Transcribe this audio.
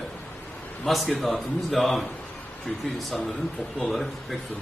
Maske dağıtımımız devam ediyor. Çünkü insanların toplu olarak gitmek zorunda.